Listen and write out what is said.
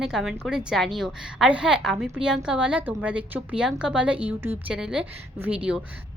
Comment করে জানিও। আর হ্যাঁ, আমি প্রিয়াঙ্কা বালা, তোমরা দেখছো প্রিয়াঙ্কা বালা ইউটিউব চ্যানেলের ভিডিও।